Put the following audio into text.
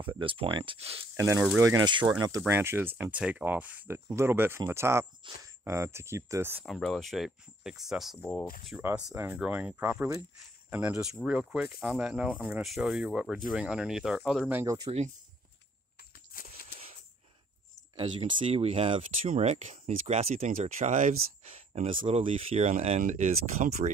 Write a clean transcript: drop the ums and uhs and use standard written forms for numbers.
At this point. And then we're really going to shorten up the branches and take off a little bit from the top to keep this umbrella shape accessible to us and growing properly. And then just real quick on that note, I'm going to show you what we're doing underneath our other mango tree. As you can see, we have turmeric. These grassy things are chives, and this little leaf here on the end is comfrey.